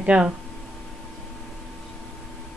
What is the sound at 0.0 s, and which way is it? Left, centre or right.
Speech, right.